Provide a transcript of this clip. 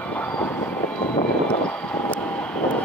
(no speech)